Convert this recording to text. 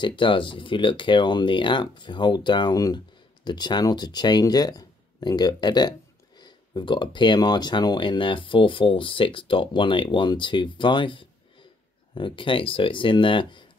It does. If you look here on the app, if you hold down the channel to change it, then go edit. We've got a PMR channel in there, 446.18125. Okay, so it's in there.